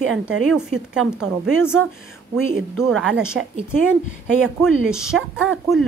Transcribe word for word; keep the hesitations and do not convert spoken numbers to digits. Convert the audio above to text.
انتريه وفي كام ترابيزة، والدور على شقتين. هي كل الشقة كل.